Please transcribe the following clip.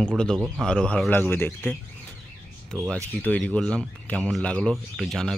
করে দেবো, আরও ভালো লাগবে দেখতে। তো আজকে তৈরি করলাম, কেমন লাগলো একটু জানাবে।